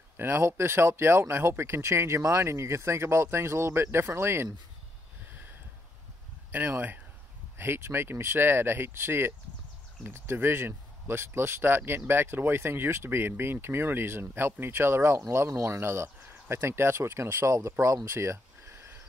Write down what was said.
And I hope this helped you out, and I hope it can change your mind and you can think about things a little bit differently. And anyway, hate's making me sad. I hate to see it. The division. Let's start getting back to the way things used to be and being communities and helping each other out and loving one another. I think that's what's going to solve the problems here.